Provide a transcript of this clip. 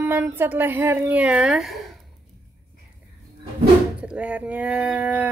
Manset lehernya. Manset lehernya.